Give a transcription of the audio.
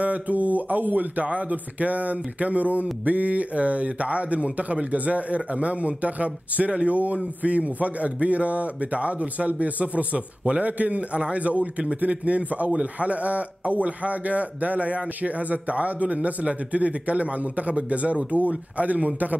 أول تعادل في كان الكاميرون، بيتعادل منتخب الجزائر أمام منتخب سيراليون في مفاجأة كبيرة بتعادل سلبي 0-0. ولكن أنا عايز أقول كلمتين اتنين في أول الحلقة. أول حاجة، ده لا يعني شيء هذا التعادل. الناس اللي هتبتدي تتكلم عن منتخب الجزائر وتقول أدي المنتخب.